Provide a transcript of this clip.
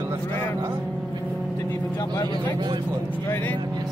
Left arm, huh? Didn't even jump over the boy. Straight in.